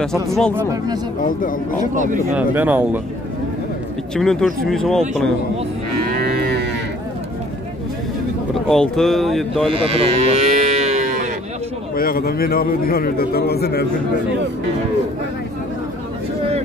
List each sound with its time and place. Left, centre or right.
0.0 s speech: centre
0.6 s speech: centre
1.2 s a man's voice: left
2.3 s speech: centre
4.1 s speech: centre
6.2 s livestock: right
8.5 s speech: centre
9.7 s livestock: right
12.0 s a man's voice: left